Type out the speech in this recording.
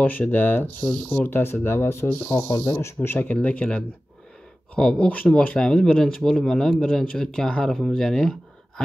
Boshida, so'z o'rtasida va so'z oxirida ushbu shaklda keladi. Xo'p, o'qishni boshlaymiz. Birinchi bo'lib mana birinchi o'tgan harfimiz, ya'ni.